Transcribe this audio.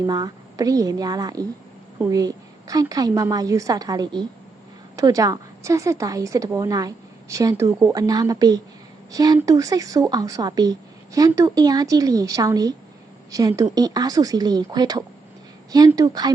မှာပရိယေများလာ၏ဟူ၍ခိုင်ခိုင်မာမာယူဆထားလေ၏။ထို့ကြောင့်ချမ်းစစ်သား၏စစ်တဘော၌ရန်သူကိုအနာမပေးရန်သူစိတ်ဆိုးအောင်ဆွပေးရန်သူအင်အားကြီးလျင်ရှောင်းနေရန်သူအင်အားစုစည်းလျင်ခွဲထုတ်ရန်သူခိုင်